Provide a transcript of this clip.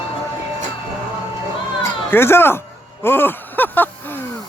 괜찮아. 어.